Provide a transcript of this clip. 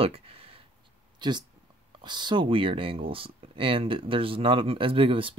Look, just so weird angles, and there's not as big of a